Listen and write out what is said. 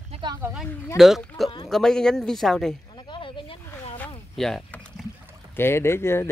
Nó còn có nhánh. Được, có mấy cái nhánh phía sau này. Nó có cái nhánh phía sau đó. Dạ. Kệ để.